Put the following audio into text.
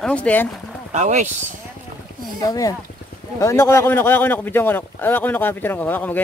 Anong isda yan? Tawis. Ang dami ah. Oh, no, kuha ko na, video ko na. Kuha ko na, picture ko. Kuha ko.